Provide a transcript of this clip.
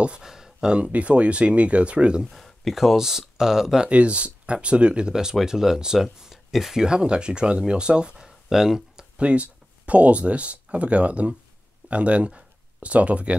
Before you see me go through them, because that is absolutely the best way to learn. So if you haven't actually tried them yourself, then please pause this, have a go at them, and then start off again.